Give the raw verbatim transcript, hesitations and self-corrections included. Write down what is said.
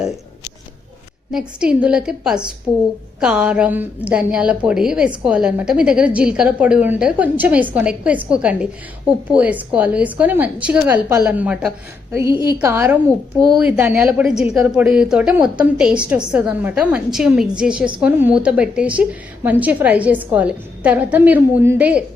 Next ఇందులోకి పసుపు, కారం, ధనియాల పొడి వేసుకోవాలన్నమాట. మీ దగ్గర జీలకర్ర పొడి ఉంటే కొంచెం వేసుకోండి, ఎక్కువ వేసుకోకండి. ఉప్పు వేసుకోవాలి. వేసుకొని మంచిగా కలపాలన్నమాట. ఈ ఈ కారం, ఉప్పు, ఈ ధనియాల పొడి, జీలకర్ర పొడితోటి మొత్తం టేస్ట్ వస్తుంది అనమాట. మంచిగా మిక్స్ చేసేసుకొని మూత పెట్టేసి మంచిగా ఫ్రై చేసుకోవాలి. తర్వాత మీరు ముందే.